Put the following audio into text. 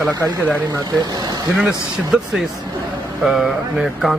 कलाकारी के दायरे में आते हैं, जिन्होंने शिद्दत से इस अपने काम।